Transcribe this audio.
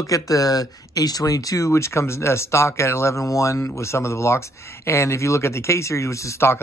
Look at the H22, which comes stock at 11.1 with some of the blocks. And if you look at the K series, which is stock